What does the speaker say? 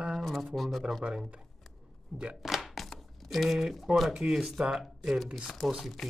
Una funda transparente. Ya. Por aquí está el dispositivo.